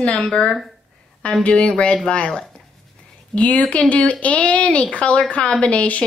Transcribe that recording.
Number, I'm doing red violet. You can do any color combination.